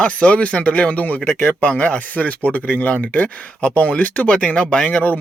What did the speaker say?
Service சென்டர்லேயே வந்து உங்ககிட்ட கேட்பாங்க அக்சசரிஸ் போட்டுக்கிறீங்களான்ட்டு. அப்போ அவங்க லிஸ்ட்டு பார்த்தீங்கன்னா பயங்கர ஒரு